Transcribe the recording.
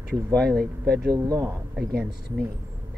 to violate federal law against me.